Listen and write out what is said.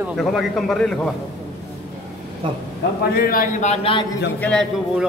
लिखो, बाकी कम भर रही, लिखो। चल। कंपनी वाली बात ना, जिनकी चले तो बोलो।